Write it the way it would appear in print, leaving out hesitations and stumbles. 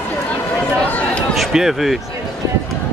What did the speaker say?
Śpiewy.